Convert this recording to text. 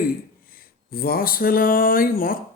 வாசலாய்.